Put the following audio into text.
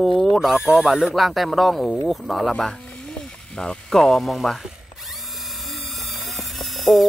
ដល់កបាទលើកឡើងតែម្ដងអូដល់ហើយបាទដល់កហ្មងបាទអូ។